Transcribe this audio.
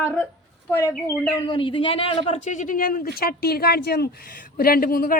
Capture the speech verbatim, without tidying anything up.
പോലെ പൂവുണ്ടാവും പറഞ്ഞു. ഇത് ഞാൻ അയാളെ പറിച്ച് വെച്ചിട്ട് ഞാൻ നിങ്ങൾക്ക് ചട്ടിയിൽ കാണിച്ചു തന്നു. രണ്ട് മൂന്ന്.